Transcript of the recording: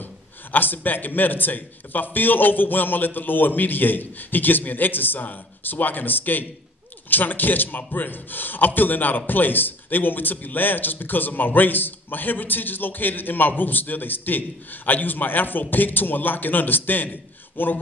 I sit back and meditate. If I feel overwhelmed, I let the Lord mediate. He gives me an exercise so I can escape. I'm trying to catch my breath. I'm feeling out of place. They want me to be last just because of my race. My heritage is located in my roots, there they stick. I use my Afro pick to unlock and understand it. Wanna